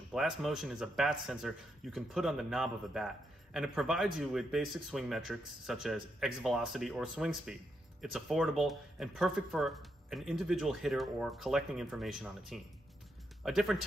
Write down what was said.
BlastMotion is a bat sensor you can put on the knob of a bat, and it provides you with basic swing metrics such as exit velocity or swing speed. It's affordable and perfect for an individual hitter or collecting information on a team. A different